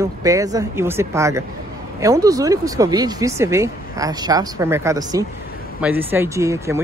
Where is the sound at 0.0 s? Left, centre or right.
Centre.